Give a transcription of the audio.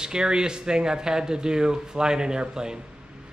Scariest thing I've had to do flying an airplane.